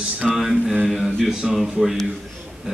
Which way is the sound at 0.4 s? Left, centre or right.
Centre.